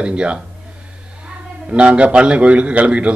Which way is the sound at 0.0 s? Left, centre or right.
Right.